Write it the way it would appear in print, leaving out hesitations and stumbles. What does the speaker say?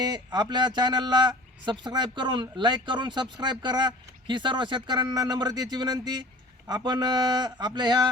आपल्या चॅनलला सबस्क्राईब करून, लाईक करून सबस्क्राईब करा, ही सर्व शेतकऱ्यांना नम्रतेची विनंती. आपण आपल्या ह्या.